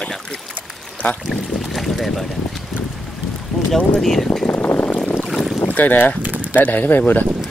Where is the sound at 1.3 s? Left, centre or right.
Centre.